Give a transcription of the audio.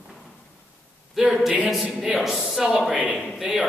They're dancing, they are celebrating, they are